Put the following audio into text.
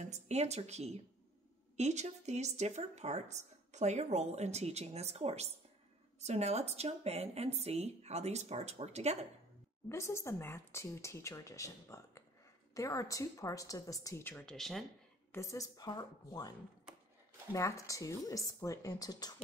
Answer key. Each of these different parts play a role in teaching this course. So now let's jump in and see how these parts work together. This is the Math 2 Teacher Edition book. There are two parts to this Teacher Edition. This is part 1. Math 2 is split into